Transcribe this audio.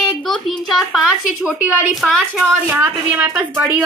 1 2 3 4 5, ये छोटी वाली 5 है और यहाँ पे भी हमारे पास बड़ी।